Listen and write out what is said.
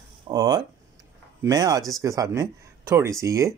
और मैं आज इसके साथ में थोड़ी सी ये।